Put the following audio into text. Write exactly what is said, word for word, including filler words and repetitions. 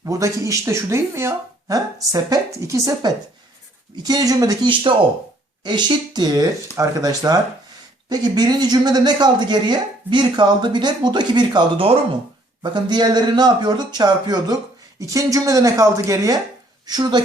Buradaki iş de şu değil mi ya? He? Sepet, iki sepet. İkinci cümledeki iş de o. Eşittir arkadaşlar. Peki birinci cümlede ne kaldı geriye? Bir kaldı, bir de buradaki bir kaldı. Doğru mu? Bakın diğerleri ne yapıyorduk? Çarpıyorduk. İkinci cümlede ne kaldı geriye? Şuradaki